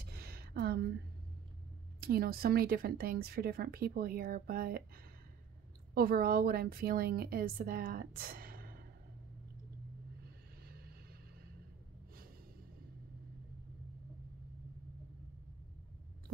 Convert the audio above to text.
You know, so many different things for different people here, but overall what I'm feeling is that